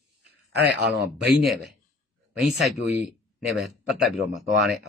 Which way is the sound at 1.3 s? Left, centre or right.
Centre.